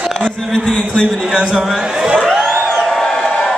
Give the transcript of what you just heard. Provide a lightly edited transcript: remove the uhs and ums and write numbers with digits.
How was everything in Cleveland? You guys all right?